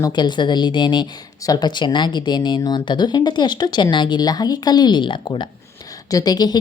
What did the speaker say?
ಕೆಲಸದಲ್ಲಿದ್ದೇನೆ, ಸ್ವಲ್ಪ ಚೆನ್ನಾಗಿದ್ದೇನೆ ಅನ್ನುವಂಥದ್ದು. ಹೆಂಡತಿ ಅಷ್ಟು ಚೆನ್ನಾಗಿಲ್ಲ, ಹಾಗೆ ಕಲೀಲಿಲ್ಲ ಕೂಡ. ಜೊತೆಗೆ.